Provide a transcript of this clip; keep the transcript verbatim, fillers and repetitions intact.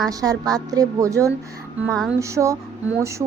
কাঁসার পাত্রে ভোজন, মাংস, মসুর।